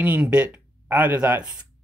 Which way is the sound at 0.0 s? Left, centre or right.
Centre.